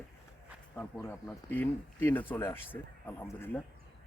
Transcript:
তারপরে আপনার টিনে চলে আসছে আলহামদুলিল্লাহ।